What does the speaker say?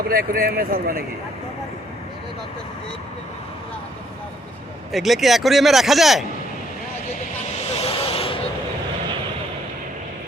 অ্যাকোয়ারিয়ামে ছাড়বা নাকি? এগুলো কি অ্যাকোয়ারিয়ামে রাখা যায়?